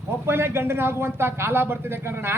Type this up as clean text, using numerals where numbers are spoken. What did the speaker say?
ಒಬ್ಬನೇ ಗಂಡನಾಗುವಂತ ಕಾಲ ಬರ್ತಿದೆ ಕಣಣ್ಣ.